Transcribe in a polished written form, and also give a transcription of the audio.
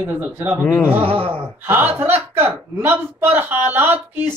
गजल शराफत। हाथ रखकर नब्ज पर हालात की।